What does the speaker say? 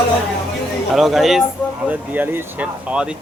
Hello guys, আমাদের Diwali set খাওয়া দিচ্ছে।